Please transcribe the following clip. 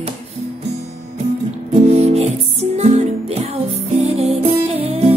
It's not about fitting in.